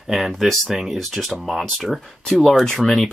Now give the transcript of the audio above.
And this thing is just a monster. Too large for many.